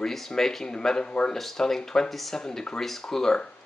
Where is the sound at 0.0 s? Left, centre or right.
Centre.